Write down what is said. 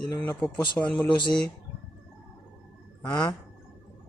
Sinong napupusuan mo, Lucy? Ha?